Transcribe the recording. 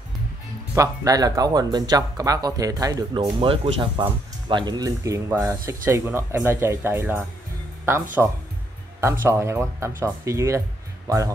Vâng, đây là cấu hình bên trong, các bác có thể thấy được độ mới của sản phẩm và những linh kiện và sexy của nó. Em đây chạy là 8 sò, 8 sò nha các bác, 8 sò phía dưới đây. Và là.